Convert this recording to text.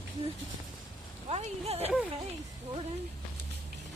Why do you got that face, Jordan?